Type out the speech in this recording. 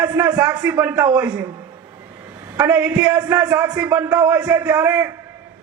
ઇતિહાસના સાક્ષી બનતા હોય છે અને ઇતિહાસના સાક્ષી બનતા હોય છે ત્યારે.